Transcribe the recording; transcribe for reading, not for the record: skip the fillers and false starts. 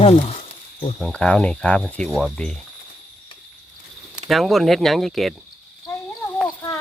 นั่นน่ะ เผิ่งขาวนี่ขามันสิอวบดี ย่างวนเฮ็ดหยังยายเกด ไข่เห็ดละโงกขา